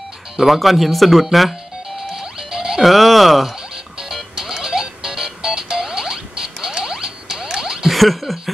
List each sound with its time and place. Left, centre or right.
0.5 s speech: centre
2.3 s music: centre
2.8 s speech: centre
4.0 s music: centre
7.4 s a sound: centre
7.9 s snicker: centre